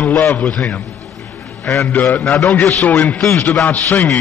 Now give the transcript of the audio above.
Love with Him. And now don't get so enthused about singing.